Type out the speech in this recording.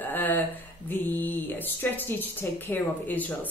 The strategy to take care of Israel.